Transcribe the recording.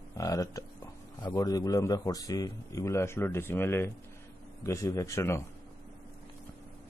আর আগর যেগুলো আমরা করছি, এগুলো আসলে ডেসিমেলে গেছি ফ্র্যাকশনও।